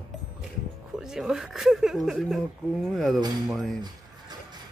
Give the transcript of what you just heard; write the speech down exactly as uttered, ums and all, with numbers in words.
小島くん。小島くんやで、ほんまに。